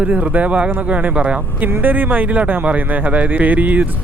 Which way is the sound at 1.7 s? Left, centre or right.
Right.